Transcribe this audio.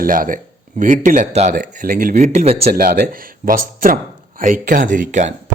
അല്ലാതെ വീട്ടിലെത്താതെ അല്ലെങ്കിൽ വീട്ടിൽ വെച്ചല്ലാതെ വസ്ത്രം അയക്കാതിരിക്കാൻ.